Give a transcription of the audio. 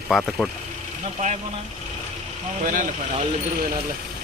Pathakota. వాళ్ళిద్దరు పోయినారులే.